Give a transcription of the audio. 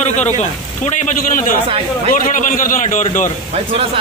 रुको रुको, थोड़ा ये बाजू करो ना, डोर थोड़ा बंद कर दो ना, डोर डोर। भाई थोड़ा सा।